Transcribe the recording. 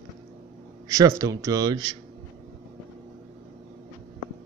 Chef don't judge.